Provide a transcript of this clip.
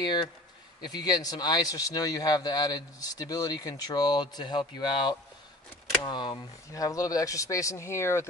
Here, if you get in some ice or snow, you have the added stability control to help you out. You have a little bit extra space in here with